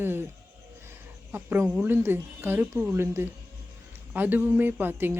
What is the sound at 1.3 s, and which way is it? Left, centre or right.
A woman's voice, right.